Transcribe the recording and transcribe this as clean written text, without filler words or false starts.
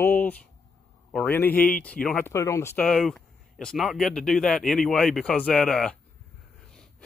Or any heat. You don't have to put it on the stove. It's not good to do that anyway because that